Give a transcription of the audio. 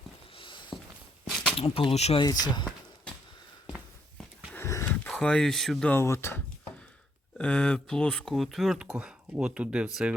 Получається, пхаю сюди от плоску отвертку, от туди в цей.